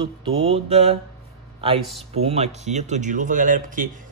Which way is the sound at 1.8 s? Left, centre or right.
Centre.